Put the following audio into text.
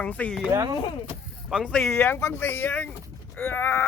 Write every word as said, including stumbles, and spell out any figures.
ฟังเสียง ฟังเสียง ฟังเสียงเออ